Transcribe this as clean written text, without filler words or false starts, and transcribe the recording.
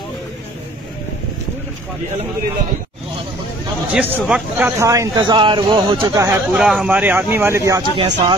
जिस वक्त का था इंतज़ार वो हो चुका है पूरा। हमारे आर्मी वाले भी आ चुके हैं साथ।